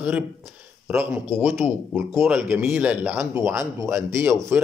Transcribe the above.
المغرب رغم قوته والكورة الجميلة اللي عنده، وعنده أندية وفرق.